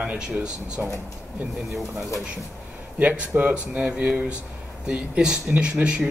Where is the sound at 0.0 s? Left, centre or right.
Centre.